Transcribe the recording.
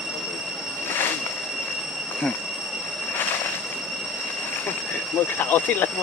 មើលខោទីឡើង។